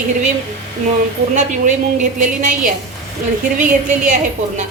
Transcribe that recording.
हिरवी पूर्ण पिवळी मूग घेतलेली नाही आहे, हिरवी घेतलेली आहे पूर्ण.